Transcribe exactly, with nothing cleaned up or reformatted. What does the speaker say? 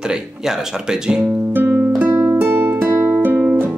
trei. Iarăși arpegii.